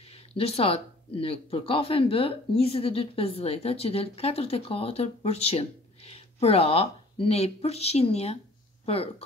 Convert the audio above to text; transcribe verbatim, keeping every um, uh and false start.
Ndërsa në për kafen B njëzet e dy të pesëdhjetat, që del katërdhjetë e katër përqind. Pra, ne përqindja për.